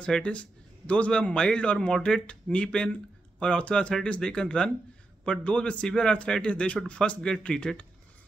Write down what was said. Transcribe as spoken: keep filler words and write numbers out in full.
Arthritis. Those who have mild or moderate knee pain or osteoarthritis, they can run, but those with severe arthritis, they should first get treated.